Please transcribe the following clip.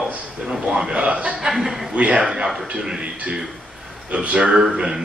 They don't belong to us. We have the opportunity to observe and